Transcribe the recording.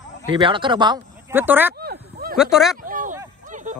Thì Béo đã cắt được bóng. Quyết Torres. Quyết Torres.